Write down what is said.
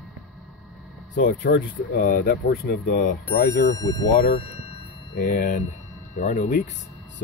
So I've charged that portion of the riser with water, and there are no leaks.